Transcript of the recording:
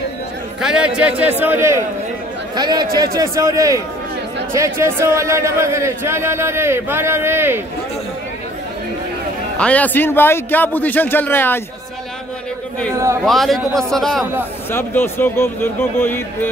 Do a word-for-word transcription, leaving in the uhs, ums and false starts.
खरे छः छः सौ रे, खरे छः छः सौ रे, छः छः सौ अल्लाह डबल करे। चल अल्लाह रे बारह रे। हाँ यासीन भाई, क्या पोजीशन चल रहा है आज? अस्सलाम वालेकुम जी। वालेकुम अस्सलाम। सब दोस्तों को, बुजुर्गों को ईद।